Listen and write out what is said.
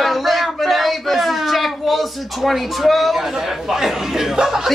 Luke Monet versus Jack Wallace in 2012.